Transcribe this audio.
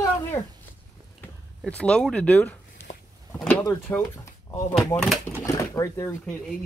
Down here. It's loaded, dude. Another tote. All of our money. Right there, we paid 80.